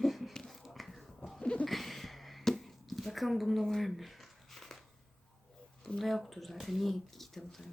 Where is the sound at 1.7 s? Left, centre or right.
Centre.